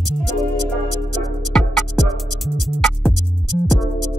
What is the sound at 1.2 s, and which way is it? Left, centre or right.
Music, centre.